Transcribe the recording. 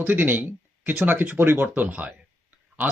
প্রতিদিনই কিছু না কিছু পরিবর্তন হয়।